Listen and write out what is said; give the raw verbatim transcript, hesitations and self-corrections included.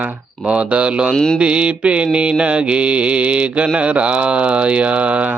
ಮೊದಲೊಂದಿಪೆ ನಿನಗೆ ಗಣರಾಯ.